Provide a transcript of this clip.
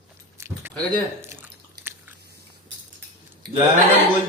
হয়ে গেছে? জয়া ম্যাডাম।